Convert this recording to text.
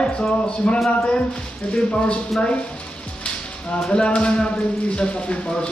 So, simulan natin. Ito yung power supply. Kailangan na natin i-set up yung power